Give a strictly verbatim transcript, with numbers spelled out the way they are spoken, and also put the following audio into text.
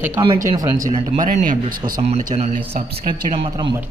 Comment చేయండి friends. ఇలాంటి మరిన్ని అప్డేట్స్ కోసం మన ఛానల్ని సబ్స్క్రైబ్ చేయడం మాత్రం మర్చిపోకండి.